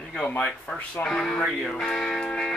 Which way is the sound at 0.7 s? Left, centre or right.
Left.